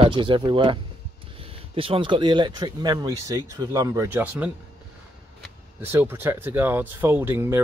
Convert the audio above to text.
Badges everywhere. This one's got the electric memory seats with lumbar adjustment, the sill protector guards, folding mirror.